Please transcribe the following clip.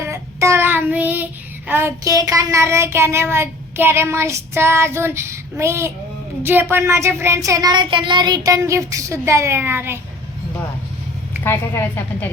तर आम्ही केक आणणार आहे कॅरेमल्सचा. अजून मी जे पण माझे फ्रेंड्स येणार आहे त्यांना रिटर्न गिफ्ट सुद्धा देणार आहे. बर, काय काय करायचं आपण त्या?